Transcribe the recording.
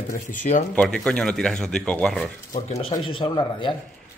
Precisión. ¿Por qué coño no tiras esos discos guarros? Porque no sabéis usar una radial.